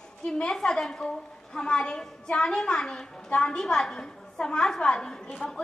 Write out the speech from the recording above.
कि मैं सदन को हमारे जाने माने गांधीवादी, समाजवादी एवं।